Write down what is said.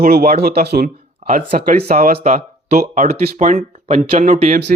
हळूहळू वाढ होत असून आज सकाळी 6 वाजता तो 38.95 TMC.